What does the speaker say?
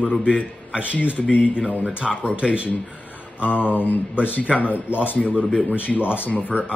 Little bit. She used to be, you know, in the top rotation, but she kind of lost me a little bit when she lost some of her.